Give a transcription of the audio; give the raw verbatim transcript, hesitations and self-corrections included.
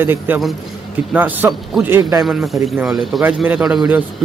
देखते हैं अपन कितना सब कुछ एक डायमंड में खरीदने वाले। तो गाइज मैंने थोड़ा वीडियो।